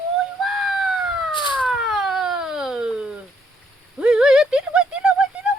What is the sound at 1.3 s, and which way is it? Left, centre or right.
Emergency vehicle, left.